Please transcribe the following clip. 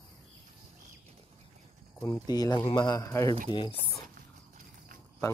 Kunti lang ma-harvest.